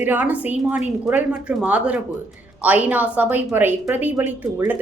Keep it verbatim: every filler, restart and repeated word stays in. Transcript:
எதிரான சீமானின் குரல் மற்றும் ஆதரவு ஐநா சபை வரை பிரதிபலித்து உள்ளது.